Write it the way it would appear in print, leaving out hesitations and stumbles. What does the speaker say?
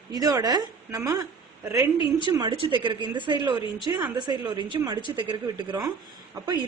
இதோட நம்ம 2 இன்ச்சு மடிச்சு தைக்கிறதுக்கு, இந்த சைடில் ஒரு இன்ச்சு அந்த சைடில் ஒரு இன்ச்சு மடிச்சு தைக்கிறதுக்கு விட்டுக்கிறோம். அப்போ